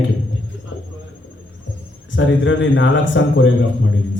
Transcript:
You sir. ಇದರಲ್ಲಿ ನಾಲ್ಕು song choreograph ಮಾಡಿದ್ದೀನಿ.